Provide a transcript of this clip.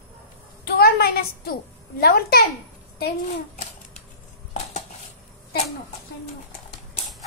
12 minus 2 11 10 10 10 10.